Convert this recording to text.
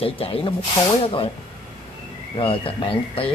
Chảy chảy nó bốc khói đó các bạn. Rồi các bạn té.